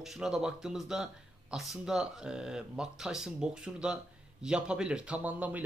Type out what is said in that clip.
Boksuna da baktığımızda aslında Mike Tyson boksunu da yapabilir. Tam anlamıyla.